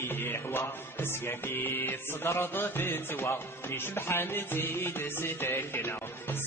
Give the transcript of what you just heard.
يحوى سياكي تصدرض فتوى يشبحان تيد ستاكنا.